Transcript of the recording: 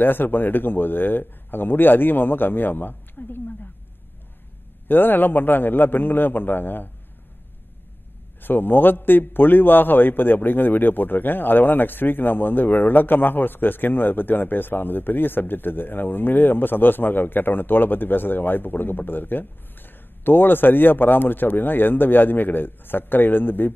Laser பண்ணி எடுக்கும்போது அங்கே முடி அதிகமாகுமா கம்மியாகுமா? அதிகமாக தான். இதை தான் எல்லாம் பண்ணுறாங்க, எல்லா பெண்களுமே பண்ணுறாங்க. ஸோ முகத்தை பொலிவாக வைப்பது அப்படிங்கிறது வீடியோ போட்டிருக்கேன். அதை வேணால் நெக்ஸ்ட் வீக் நம்ம வந்து விளக்கமாக ஸ்கின் அதை பற்றி வேணால் பேசலாம். இது பெரிய சப்ஜெக்ட் இது. எனக்கு உண்மையிலேயே ரொம்ப சந்தோஷமாக இருக்க கேட்டவொடனே தோலை பற்றி பேசுறதுக்கு வாய்ப்பு கொடுக்கப்பட்டதற்கு. தோலை சரியாக பராமரிச்சு அப்படின்னா எந்த வியாதியுமே கிடையாது. சர்க்கரையிலேருந்து